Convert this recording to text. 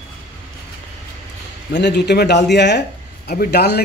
मैंने जूते में डाल दिया है। अभी डालने।